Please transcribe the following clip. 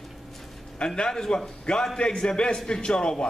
And that is what God takes the best picture of us.